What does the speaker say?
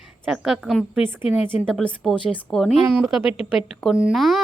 చక్కగా పిసికిన చింతపులుసు పోసేసుకొని మనం ఉడకబెట్టి పెట్టుకున్న.